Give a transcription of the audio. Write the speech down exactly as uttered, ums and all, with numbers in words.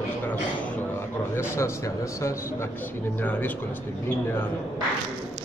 Καλησπέρα στους ακροατές σας, θεατές σας. Εντάξει, είναι μια δύσκολη στιγμή, μια